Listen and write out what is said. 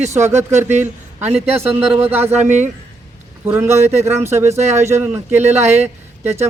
स्वागत करतील आणि त्या संदर्भात आज आम्ही पुरणगाव येथे ग्रामसभेचं आयोजन केलेलं आहे. त्याच्या.